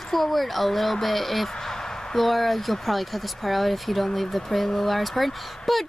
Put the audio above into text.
Forward a little bit if Laura, you'll probably cut this part out if you don't leave the Pretty Little Liars part. But